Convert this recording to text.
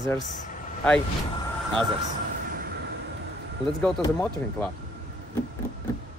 Others. Let's go to the motoring club.